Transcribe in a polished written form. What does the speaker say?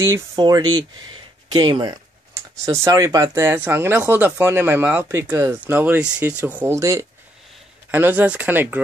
Z40 Gamer. So sorry about that. So I'm gonna hold the phone in my mouth because nobody's here to hold it. I know that's kind of gross.